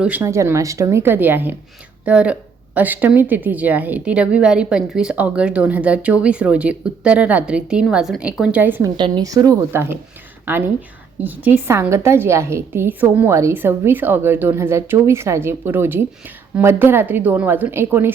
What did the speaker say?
कृष्ण जन्माष्टमी कधी आहे? तर अष्टमी तिथी जी आहे ती रविवारी 25 ऑगस्ट 2024 रोजी उत्तर रात्री 3 वाजून 39 मिनिटांनी सुरू होत आहे आणि जी सांगता जी आहे ती सोमवारी 26 ऑगस्ट 2024 रोजी मध्यरात्री 2 वाजून 19.